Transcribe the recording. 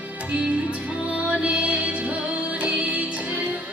পিছনে ঝরিছে।